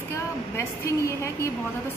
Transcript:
इसका best thing ये है कि ये बहुत ज़्यादा।